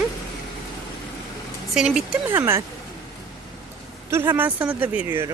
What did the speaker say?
Senin bitti mi hemen? Dur, hemen sana da veriyorum.